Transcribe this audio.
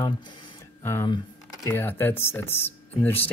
Yeah, that's and there's